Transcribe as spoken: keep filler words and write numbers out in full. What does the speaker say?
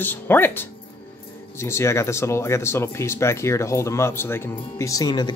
Hornet. As you can see, I got this little I got this little piece back here to hold them up so they can be seen in the